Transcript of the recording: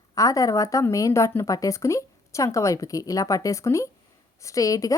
ఆ తర్వాత మెయిన్ డాట్ని పట్టేసుకుని చంక వైపుకి ఇలా పట్టేసుకుని స్ట్రైట్గా.